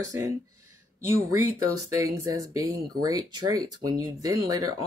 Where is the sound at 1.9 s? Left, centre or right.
Centre.